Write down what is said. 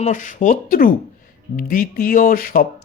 শত্রু দ্বিতীয়।